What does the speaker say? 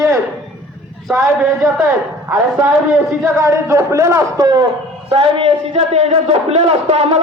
साहेब ह्याच्यात आहेत. अरे साहेब एसीच्या गाडीत झोपलेला असतो, साहेब एसीच्या तेजात झोपलेला असतो. आम्हाला.